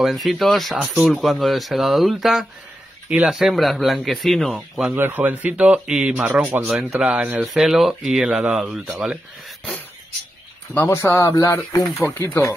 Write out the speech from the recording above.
Jovencitos, azul cuando es edad adulta, y las hembras blanquecino cuando es jovencito y marrón cuando entra en el celo y en la edad adulta, ¿vale? Vamos a hablar un poquito.